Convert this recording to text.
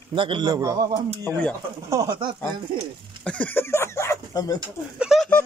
နကလၢာ်ပူၤဒီး အဝံၤဧါ.